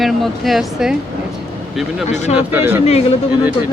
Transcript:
এর মধ্যে আছে। বিভিন্ন বিভিন্ন শপে এসে নিয়ে গেলে তো কোনো কথা।